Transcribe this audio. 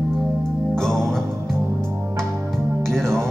Gonna get on.